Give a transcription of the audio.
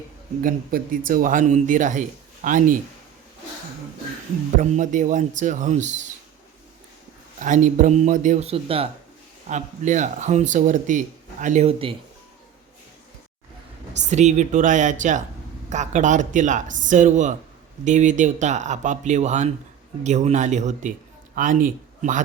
गणपतीचं वाहन उंदीर आहे आणि ब्रह्मदेवांचं हंस आणि ब्रह्मदेवसुद्धा आपल्या हंसवरती आले होते. श्री विठुरायाच्या काकड आरतीला सर्व देवी देवता आपापले वाहन घेऊन आले होते आणि.